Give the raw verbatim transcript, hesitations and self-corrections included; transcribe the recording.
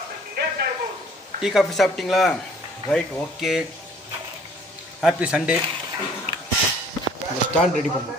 Tea coffee சாப்பிட்டீங்களா? Right, okay. Happy Sunday. இந்த stand ready பண்ணணும்.